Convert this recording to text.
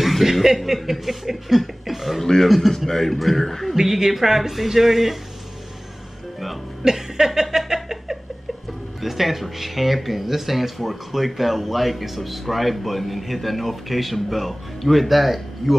I live this nightmare. Do you get privacy, Jordan? No. This stands for champion. This stands for click that like and subscribe button and hit that notification bell. You hit that, you